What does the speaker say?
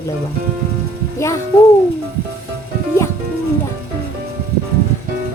Laba. Yahoo! Yahoo! Yahoo!